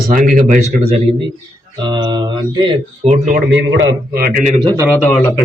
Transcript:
సాంఘిక బహిష్కరణ జరిగింది. అంటే కోర్టులో కూడా మేము కూడా అటెండ్ అయినాం సార్. తర్వాత వాళ్ళు అక్కడ.